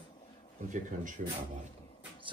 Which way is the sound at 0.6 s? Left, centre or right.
Right.